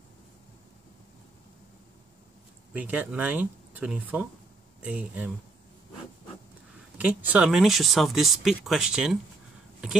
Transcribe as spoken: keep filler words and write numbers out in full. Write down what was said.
We get nine twenty-four A M. Okay, so I managed to solve this speed question. Okay.